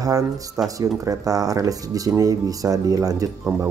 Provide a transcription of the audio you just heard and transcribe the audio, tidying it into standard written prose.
Stasiun kereta rel listrik di sini bisa dilanjut pembangunan.